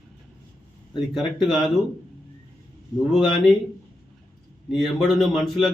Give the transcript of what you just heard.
అది కరెక్ట్ కాదు. నువ్వు కానీ నీ ఎంబడున్న మనుషులకు.